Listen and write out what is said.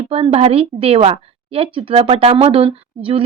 पण भारी देवा या चित्रपटामधून जुली.